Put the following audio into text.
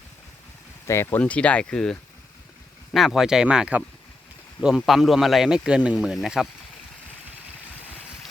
แต่ผลที่ได้คือ น่าพอใจมากครับ รวมปั๊มรวมอะไรไม่เกิน10,000นะครับ